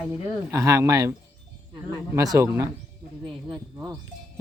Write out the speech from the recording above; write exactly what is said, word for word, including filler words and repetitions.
นี่เด้อ อาหารใหม่ มาส่งเนาะ บ่ได้แว่เฮือนบ่